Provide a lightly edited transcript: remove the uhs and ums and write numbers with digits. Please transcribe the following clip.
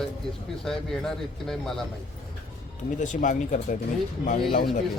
SP साहेब येणार आहेत की नाही मला माहीत नाही. तुम्ही तशी मागणी करताय, तुम्ही मागणी लावून धरली.